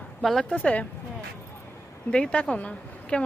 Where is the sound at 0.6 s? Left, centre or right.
Centre.